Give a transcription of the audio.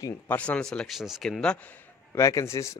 Personal selections కింద vacancies.